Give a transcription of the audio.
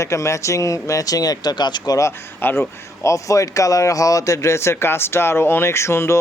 একটা matching matching একটা কাজ করা। আর অফ হোয়াইট কালারের হওয়াতে ড্রেসের কাজটা আরও অনেক সুন্দর।